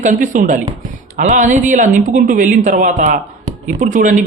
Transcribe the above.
కనిపిస్తూ ఉండాలి. అలా అనేది ఇలా నింపుకుంటూ వెళ్ళిన తర్వాత ఇప్పుడు చూడండి.